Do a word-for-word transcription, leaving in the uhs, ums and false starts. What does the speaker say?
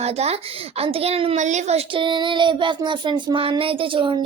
అందుకే నన్ను మళ్ళీ ఫస్ట్ నేనే లేపేస్తున్నారు ఫ్రెండ్స్. మా అన్న అయితే చూడండి.